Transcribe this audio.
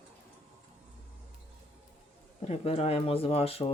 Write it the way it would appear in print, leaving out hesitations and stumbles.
Прибираємо з вашого.